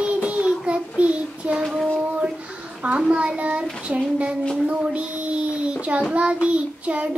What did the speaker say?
കത്തിച്ചവോൾ അമലർ ചെണ്ടെന്നൊടി ചഗ്ലാതിച്ചടു.